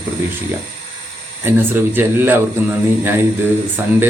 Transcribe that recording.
പ്രതീക്ഷിക്കാം. എന്നെ ശ്രവിച്ച എല്ലാവർക്കും നന്ദി. ഞാൻ ഇത് സൺഡേ.